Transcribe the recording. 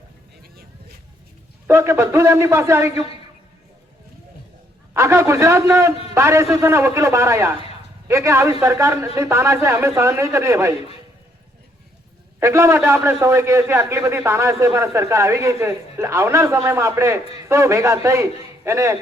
તો કે બધું જ એમની પાસે આવી ગયું. આખા ગુજરાતના બાર એસોસિએશનના વકીલો બહાર આવ્યા એ કે આવી સરકારની તાનાશાહી અમે સહન નહીં કરીએ ભાઈ. એટલા માટે આપણે સૌએ કહીએ છીએ, આટલી બધી તાનાશાહી પર સરકાર આવી ગઈ છે, એટલે આવનાર સમયમાં આપણે સૌ ભેગા થઈ એને.